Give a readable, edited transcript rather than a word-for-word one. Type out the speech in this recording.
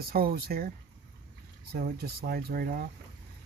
This hose here, so it just slides right off.